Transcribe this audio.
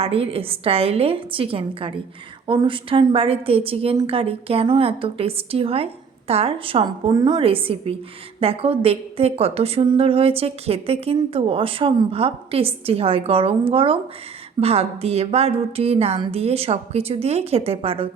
বাড়ির স্টাইলে chicken curry. অনুষ্ঠান বাড়িতে চিকেন কারি কেন এত টেস্টি হয় তার সম্পূর্ণ রেসিপি। দেখো, দেখতে কত সুন্দর হয়েছে, খেতে কিন্তু অসম্ভব টেস্টি হয়। গরম গরম ভাত দিয়ে বা রুটি, নান দিয়ে সব কিছু দিয়ে খেতে পারো।